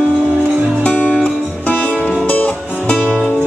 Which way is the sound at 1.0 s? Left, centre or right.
Left.